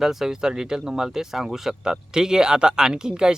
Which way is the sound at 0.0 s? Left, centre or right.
Centre.